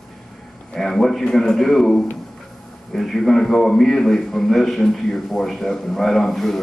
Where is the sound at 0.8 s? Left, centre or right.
Centre.